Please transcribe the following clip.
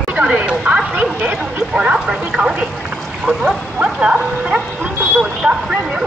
जा रहे हो। आज से मैं दूंगी और आप वही खाओगे। मतलब सिर्फ स्वीटी गोल्ड का प्रीमियम।